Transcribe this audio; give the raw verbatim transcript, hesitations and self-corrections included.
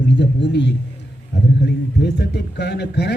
புனித பூமியில் அவர்களின் தேசத்திற்கான.